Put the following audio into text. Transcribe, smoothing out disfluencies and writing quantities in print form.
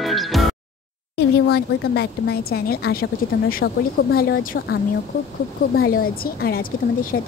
Everyone, welcome back to my channel. আশা করছি তোমরা সকলেই খুব ভালো আছো, আমিও খুব খুব খুব ভালো আছি। আর আজকে তোমাদের সাথে